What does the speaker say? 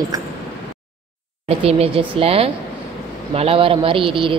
அடுத்த இமேஜஸில் மழை வர மாதிரி இடி.